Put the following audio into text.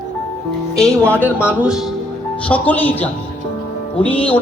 এই ওয়ার্ডের মানুষ সকলেই জানে উনি।